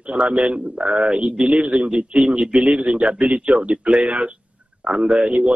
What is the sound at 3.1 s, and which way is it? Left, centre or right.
A man's voice, right.